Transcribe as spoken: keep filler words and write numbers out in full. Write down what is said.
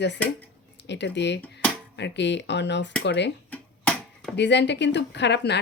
আছে, এটা দিয়ে আর কি অন অফ করে। ডিজাইনটা কিন্তু খারাপ না।